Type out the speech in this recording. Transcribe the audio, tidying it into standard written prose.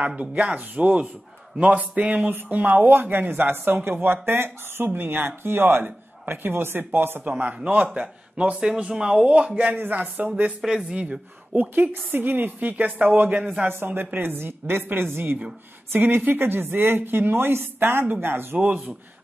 Gasoso, nós temos uma organização que eu vou até sublinhar aqui, olha, para que você possa tomar nota. Nós temos uma organização desprezível. O que que significa esta organização desprezível? Significa dizer que no estado gasoso,